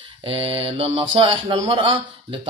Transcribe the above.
للنصائح للمرأة.